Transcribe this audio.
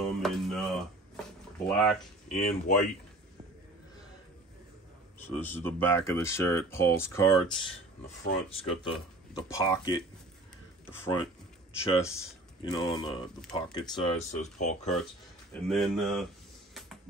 In black and white. So this is the back of the shirt, Paul's Carts. In the front, it's got the pocket, the front chest, you know, on the pocket size says Paul Carts. And then